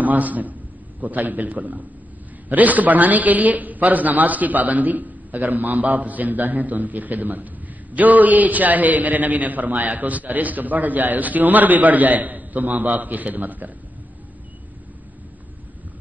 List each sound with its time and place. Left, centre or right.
0.0 s a man's voice: right